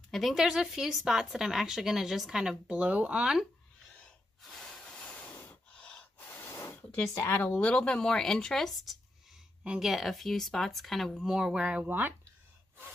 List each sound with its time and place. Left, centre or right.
0.1 s speech: centre
4.4 s snort: centre
4.8 s vehicle: centre; by 5.6 s left
5.8 s gasp: centre
6.1 s gasp: left
7.4 s speech: left; by 11.2 s centre
11.2 s speech: centre
11.8 s speech: right